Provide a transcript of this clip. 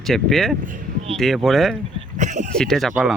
চেপে দিয়ে পরে সিটে চাপালাম।